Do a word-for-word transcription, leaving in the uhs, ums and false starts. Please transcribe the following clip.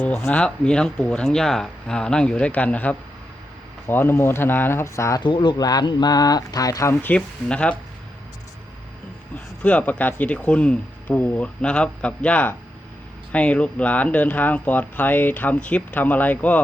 นะครับ มีทั้งปู่ทั้งย่าอ่านั่งอยู่ด้วยกันนะครับ ขออนุโมทนานะครับ สาธุลูกหลานมาถ่ายทำคลิปนะครับ เพื่อประกาศกิตติคุณปู่นะครับ กับย่า ให้ลูกหลานเดินทางปลอดภัยทำคลิปทำอะไรก็